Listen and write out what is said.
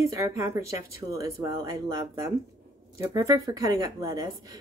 These are a Pampered Chef tool as well. I love them. They're perfect for cutting up lettuce.